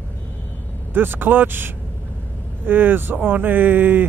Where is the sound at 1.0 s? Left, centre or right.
Right.